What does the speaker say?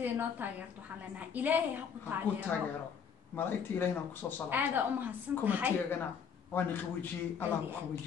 Siday noo taageerto waxaan leenahay Ilaahay ha ku Ha ku taageero. Taageero, malaa'igta Ilaahina ha kusoo salaamto. Aadaa u mahadsan tahay. Commentigagana waana qaboojiyey, Allah ku qaboojiye.